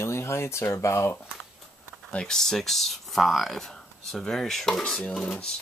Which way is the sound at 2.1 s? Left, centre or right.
Centre.